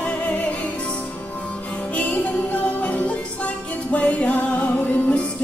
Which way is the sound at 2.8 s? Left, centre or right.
Left.